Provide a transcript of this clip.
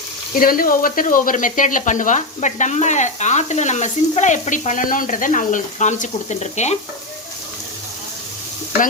இது வந்து ஒவ்வொருத்தரும் ஒவ்வொரு மெத்தடில் பண்ணுவா. பட் நம்ம ஆற்றுல நம்ம சிம்பிளாக எப்படி பண்ணணுன்றதை நான் உங்களுக்கு காமிச்சு கொடுத்துட்டுருக்கேன்.